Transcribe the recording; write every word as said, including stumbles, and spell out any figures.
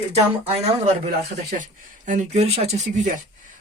Cam aynamız var böyle arkadaşlar. Yani görüş açısı güzel.